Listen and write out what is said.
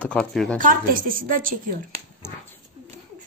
Kart birden kart çekiyorum. destesinden çekiyor.